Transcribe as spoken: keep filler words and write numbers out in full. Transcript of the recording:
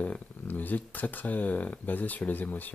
Une musique très très basée sur les émotions.